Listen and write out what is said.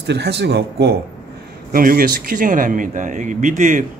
할 수가 없고, 그럼 여기 squeezing을 합니다. 여기 mid.